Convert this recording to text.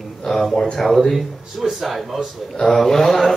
Mortality. Suicide, mostly. Well, I don't